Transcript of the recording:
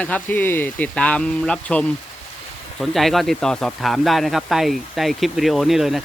นะครับที่ติดตามรับชม สนใจก็ติดต่อสอบถามได้นะครับ ใต้คลิปวิดีโอนี้เลยนะ